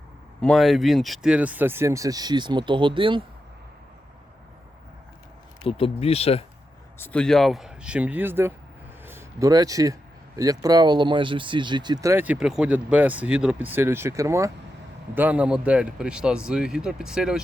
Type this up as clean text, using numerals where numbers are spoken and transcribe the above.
Має він 476 мотогодин. Тобто більше стояв, чим їздив. До речі, як правило, майже всі GT3 приходять без гідропідсилювача керма. Дана модель прийшла з гідропідсилювачем.